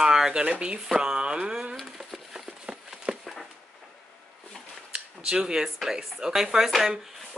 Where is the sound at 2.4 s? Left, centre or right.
Centre.